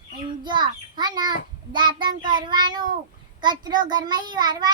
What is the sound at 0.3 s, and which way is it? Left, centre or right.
A child's voice, centre.